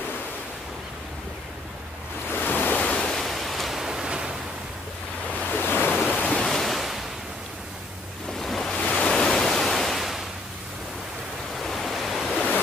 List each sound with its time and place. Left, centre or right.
2.3 s waves: left
3.1 s pink noise: centre
5.4 s waves: left
6.3 s waves: centre
8.4 s waves: centre
8.7 s waves: centre
11.5 s waves: centre